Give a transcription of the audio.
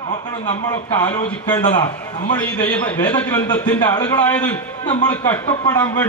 നോക്കണം, നമ്മളൊക്കെ ആലോചിക്കേണ്ടതാ. നമ്മൾ ഈ വേദഗ്രന്ഥത്തിന്റെ ആളുകളായത് നമ്മൾ കഷ്ടപ്പെടാൻ വേണ്ടി.